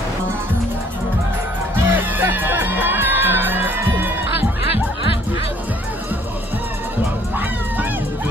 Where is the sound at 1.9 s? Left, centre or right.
Right.